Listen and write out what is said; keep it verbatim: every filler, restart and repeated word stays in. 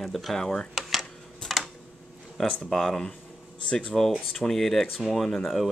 Add the power. That's the bottom. six volts, twenty-eight X one, and the O.